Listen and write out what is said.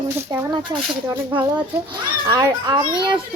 তোমরা সব কেমন আছো? আশা করি অনেক ভালো আছো। আর আমি আজ